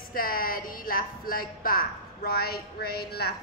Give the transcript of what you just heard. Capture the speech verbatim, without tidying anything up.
Steady, left leg back, right rein, left.